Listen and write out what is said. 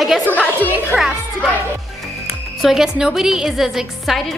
I guess we're not doing crafts today. So I guess nobody is as excited